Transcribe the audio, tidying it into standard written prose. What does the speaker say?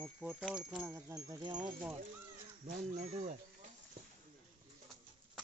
Photo ಹೊಡ್ಕೊಳಕತ್ತಾನ ತಡಿ, ಅವ ಬಂದ್ ನಡುವೆ.